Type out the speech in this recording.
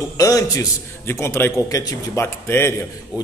Antes de contrair qualquer tipo de bactéria ou